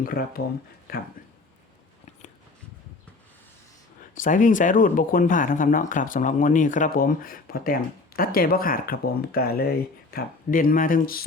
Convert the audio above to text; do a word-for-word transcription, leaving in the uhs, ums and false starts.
ครับผมครับ สายวิ่งสายรูดบควรผ่านนะครับเนาะครับสำหรับงวดนี้ครับผมพอแต้มตัดใจบ่ขาดครับผมก็เลยครับเด่นมาถึง